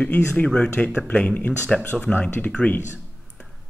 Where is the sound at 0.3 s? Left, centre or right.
Centre.